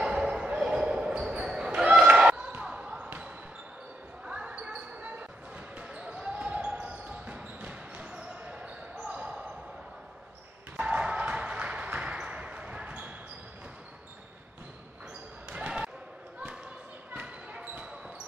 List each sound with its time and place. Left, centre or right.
0.0 s basketball bounce: centre
4.3 s basketball bounce: centre
10.8 s a sound: centre
15.5 s basketball bounce: centre
17.1 s basketball bounce: right